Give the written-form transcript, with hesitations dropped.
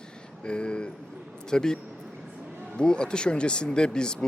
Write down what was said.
Tabii bu atış öncesinde biz bu